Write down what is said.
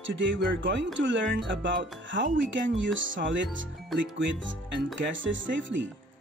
Today we're going to learn about how we can use solids, liquids, and gases safely.